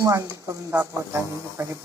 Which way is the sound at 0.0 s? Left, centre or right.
Right.